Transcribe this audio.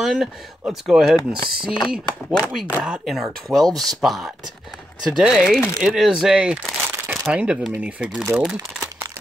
Let's go ahead and see what we got in our 12 spot. Today, it is a kind of a minifigure build.